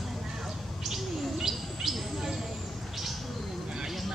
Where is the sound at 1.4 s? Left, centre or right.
Centre.